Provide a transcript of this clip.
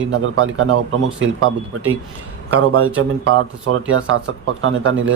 નગરપાલિકાના ઉપપ્રમુખ શિલ્પા બુદ્ધભટ્ટી, કારોબારી ચેરમેન પાર્થ સોરઠિયા, શાસક પક્ષના નેતા નિલેશ.